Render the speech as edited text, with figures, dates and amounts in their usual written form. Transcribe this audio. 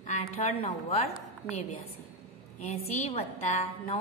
8 9 89. 80 વત્તા 9.